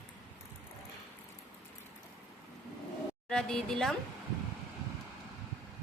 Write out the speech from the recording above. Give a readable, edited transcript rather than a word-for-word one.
দিয়ে দিলাম।